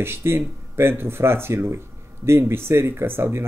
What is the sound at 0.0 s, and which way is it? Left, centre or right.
Speech, right.